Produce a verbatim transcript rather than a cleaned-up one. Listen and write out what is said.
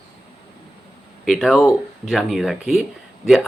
এটাও জানিয়ে রাখি যে।